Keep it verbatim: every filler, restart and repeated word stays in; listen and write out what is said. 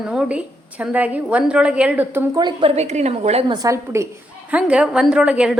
ನೋಡಿ ಚೆಂದಾಗಿ ಒಂದ್ರೊಳಗೆ ಎರಡು ತುಂಬ್ಕೊಳಿಕ್ ಬರ್ಬೇಕ್ರಿ ನಮಗೆ ಒಳಗೆ ಮಸಾಲೆ ಪುಡಿ. ಹಂಗೆ ಒಂದ್ರೊಳಗೆ ಎರಡು.